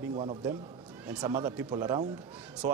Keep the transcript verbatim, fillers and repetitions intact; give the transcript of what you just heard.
Being one of them, and some other people around. So.